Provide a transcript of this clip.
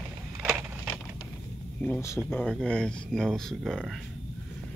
No cigar, guys. No cigar.